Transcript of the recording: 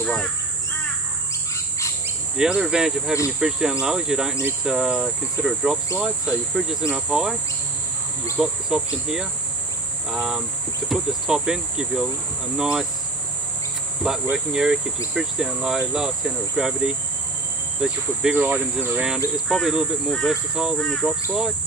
Away. The other advantage of having your fridge down low is you don't need to consider a drop slide, so your fridge isn't up high. You've got this option here to put this top in, give you a nice flat working area, keeps your fridge down low, lower center of gravity, lets you put bigger items in around it. It's probably a little bit more versatile than the drop slide.